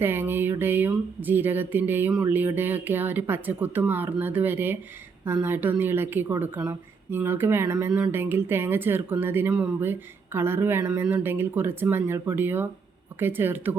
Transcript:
തേങ്ങയുടെയും ജീരകത്തിന്റെയും ഉള്ളിയുടെയും ഒക്കെ ആ ഒരു പച്ചക്കുത്ത് മാറുന്നത് വരെ നന്നായിട്ടൊന്ന് ഇളക്കി കൊടുക്കണം. നിങ്ങൾക്ക് വേണമെന്നുണ്ടെങ്കിൽ തേങ്ങ ചേർക്കുന്നതിന് മുമ്പ് കളറ് വേണമെന്നുണ്ടെങ്കിൽ കുറച്ച് മഞ്ഞൾപ്പൊടിയോ ഒക്കെ ചേർത്ത്.